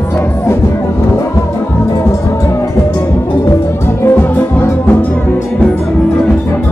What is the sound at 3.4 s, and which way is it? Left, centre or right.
Music, left.